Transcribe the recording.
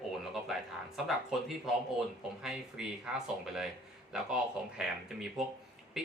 โอนแล้วก็ปลายทางสำหรับคนที่พร้อมโอน ผมให้ฟรีค่าส่งไปเลย แล้วก็ของแถมจะมีพวก